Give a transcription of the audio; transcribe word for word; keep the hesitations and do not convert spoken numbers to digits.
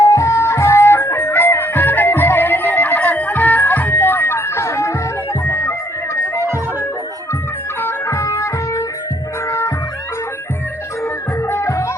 (no speech)